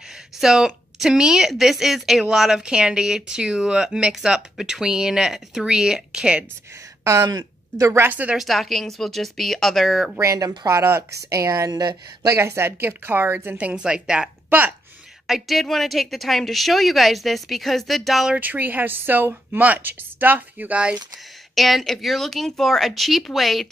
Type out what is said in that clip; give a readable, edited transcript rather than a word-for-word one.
So to me, this is a lot of candy to mix up between three kids. The rest of their stockings will just be other random products and, like I said, gift cards and things like that. But I did want to take the time to show you guys this because the Dollar Tree has so much stuff, you guys. And if you're looking for a cheap way